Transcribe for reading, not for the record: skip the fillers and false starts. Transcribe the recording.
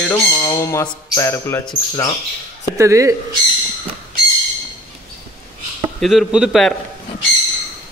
மாவு மாஸ்க் பேருக்குள்ள சிக்ஸ் தான். அடுத்தது இது ஒரு புது பேர்.